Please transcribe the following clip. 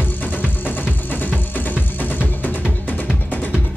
(no speech)